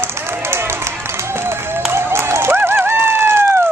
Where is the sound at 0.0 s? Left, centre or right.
Right.